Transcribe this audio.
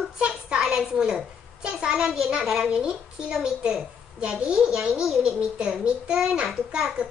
Cek soalan semula. Cek soalan dia nak dalam unit kilometer. Jadi, yang ini unit meter. Meter nak tukar ke